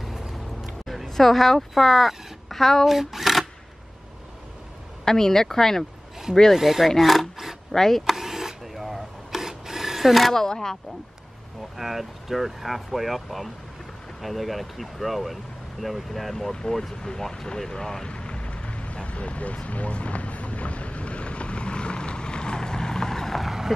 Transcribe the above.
So how far, how, I mean, they're kind of really big right now, right? They are. So now what will happen? We'll add dirt halfway up them, and they're going to keep growing. And then we can add more boards if we want to later on, after they grow some more.